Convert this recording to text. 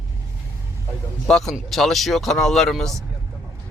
Bakın çalışıyor kanallarımız.